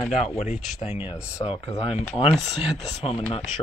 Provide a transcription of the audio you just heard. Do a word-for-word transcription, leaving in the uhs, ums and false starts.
Find out what each thing is. So, 'cause I'm honestly at this moment not sure.